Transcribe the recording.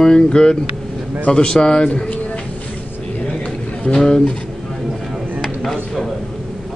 Good. Other side. Good.